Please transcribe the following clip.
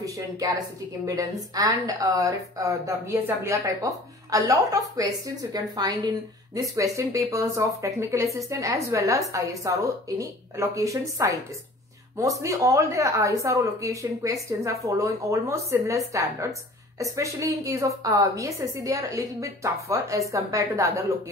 Characteristic impedance and the VSWR type of a lot of questions you can find in these question papers of technical assistant as well as ISRO any location scientist. Mostly all the ISRO location questions are following almost similar standards, especially in case of VSSC, they are a little bit tougher as compared to the other locations.